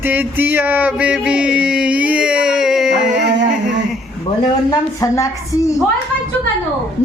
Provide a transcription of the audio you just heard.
তেতিয়া বেবি। বলে ওর নাম সোনাক্ষী। ভয় পাচ্ছ কেন?